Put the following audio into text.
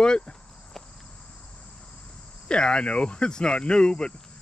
What? Yeah, I know it's not new, but